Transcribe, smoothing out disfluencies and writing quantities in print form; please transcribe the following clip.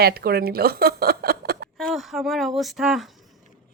Add করে নিল। আমার অবস্থা।